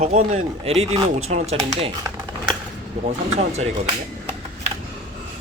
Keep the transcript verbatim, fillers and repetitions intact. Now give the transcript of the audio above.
저거는 엘이디는 오천 원짜리인데 요건 삼천 원짜리거든요.